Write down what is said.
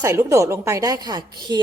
ใส่ลูกโดดลงไปได้ค่ะเคี